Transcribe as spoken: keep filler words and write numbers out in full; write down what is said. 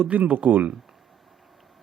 Uddin Bakul.